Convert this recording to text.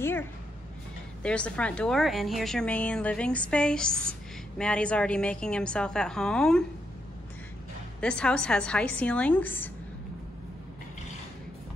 Here. There's the front door, and here's your main living space. Maddie's already making himself at home. This house has high ceilings.